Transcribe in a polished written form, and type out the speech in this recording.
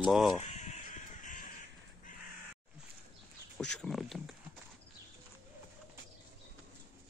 الله. خش كمان قدام كده.